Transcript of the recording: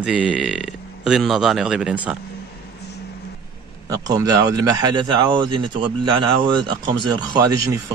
di Nnaḍur niɣ di Bni Nṣar. Aqqawem da ɛawed lmaḥalat ɛawed, inna tuɣa bellɛen ɛawed, aqqawem zi rexxu ɛad ijjen yeffeɣ.